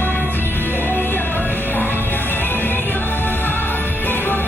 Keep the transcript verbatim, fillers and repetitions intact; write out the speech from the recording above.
じてよ、叶えてよ。